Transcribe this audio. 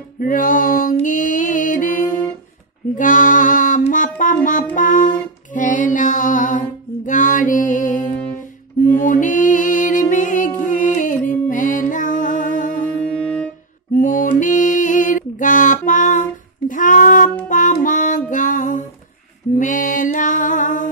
রঙের গা মাপা মাপা খেলা গারে মনের মেঘের মেলা, মনের গা পা ধা পা মা গা মেলা।